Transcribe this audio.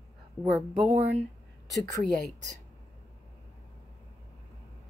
were born to create.